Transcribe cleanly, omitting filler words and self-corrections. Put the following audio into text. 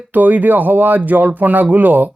তৈরি হওয়া জল্পনাগুলো।